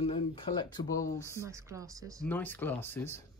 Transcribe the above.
And then collectibles. Nice glasses. Nice glasses.